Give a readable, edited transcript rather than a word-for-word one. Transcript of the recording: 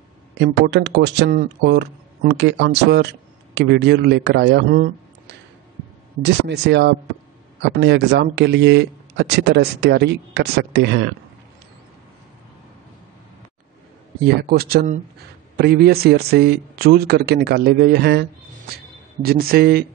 Important question और उनके answer की वीडियो लेकर आया हूं, जिसमें से आप अपने एग्ज़ाम के लिए अच्छी तरह से तैयारी कर सकते हैं। यह question previous year से चूज करके निकाले गए हैं, जिनसे।